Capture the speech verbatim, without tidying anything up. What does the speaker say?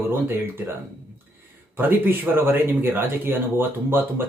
ಅವರು ಅಂತ ಹೇಳ್ತೀರಾ. ಪ್ರದೀಪ್ ಈಶ್ವರ್ ಅವರೇ, ನಿಮಗೆ ರಾಜಕೀಯ ಅನುಭವ ತುಂಬಾ ತುಂಬಾ.